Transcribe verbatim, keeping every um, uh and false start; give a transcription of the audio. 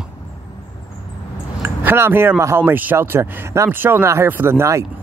And I'm here in my homemade shelter, and I'm chilling out here for the night.